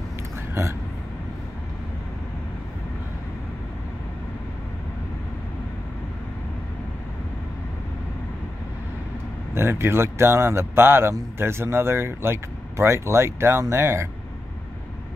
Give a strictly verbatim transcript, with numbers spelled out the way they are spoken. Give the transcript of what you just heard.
Huh. Then if you look down on the bottom, there's another like bright light down there.